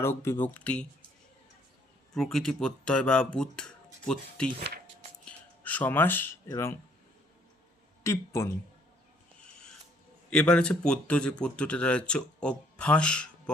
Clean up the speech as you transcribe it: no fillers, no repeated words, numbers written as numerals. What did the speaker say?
কারক বিভক্তি, প্রকৃতি প্রত্যয় বা ব্যুৎপত্তি, সমাস এবং টিপ্পনী। এবার হচ্ছে পদ্য, যে পদ্যটা হচ্ছে অভ্যাস।